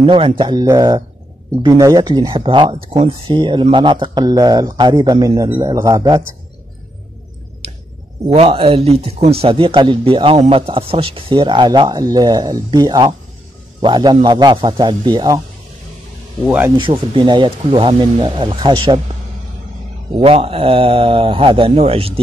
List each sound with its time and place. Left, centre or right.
0.0 s speech: right
8.3 s speech: right
16.4 s speech: centre
16.7 s speech: right
20.2 s speech: right